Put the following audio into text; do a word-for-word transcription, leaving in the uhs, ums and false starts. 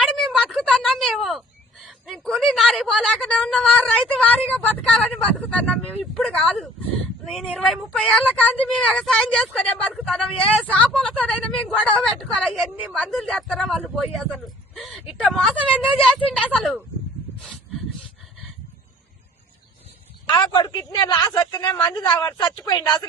మేము బతుకుతున్నాం. మేము మేము కూలీ నారి పోలేకనే ఉన్నవా, రైతు వారీగా బతకాలని బతుకుతున్నాం మేము. ఇప్పుడు కాదు, నేను ఇరవై ముప్పై ఏళ్ళ కాంచి మేము వ్యవసాయం చేసుకునే బతుకుతున్నాం. ఏ చేపలతోనైనా మేము గొడవ పెట్టుకోవాలి. ఎన్ని మందులు తెస్తారో వాళ్ళు పోయి అసలు ఇట్ట మోసం ఎందుకు చేసిండు అసలు? ఆ కొడుకు ఇట్నే లాస్ వస్తేనే మందు తాగాడు, చచ్చిపోయిండు అసలు.